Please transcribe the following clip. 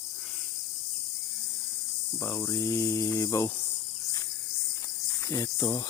বাউরে বাউ, এত।